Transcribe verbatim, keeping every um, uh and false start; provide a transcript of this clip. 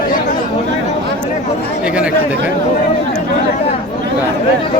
এখানে একটা দেখায়।